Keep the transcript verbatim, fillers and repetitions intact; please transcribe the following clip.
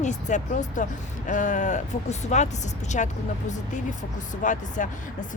Це просто е, фокусуватися спочатку на позитиві, фокусуватися на